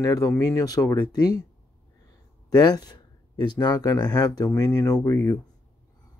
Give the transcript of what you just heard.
Dominio sobre ti. Death is not going to have dominion over you.